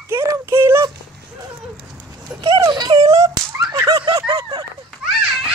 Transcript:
Get him, Caleb. Get him, Caleb.